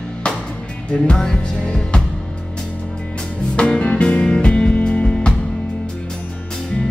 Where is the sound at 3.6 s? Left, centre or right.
Left.